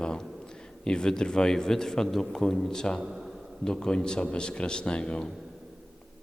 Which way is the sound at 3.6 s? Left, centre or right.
Centre.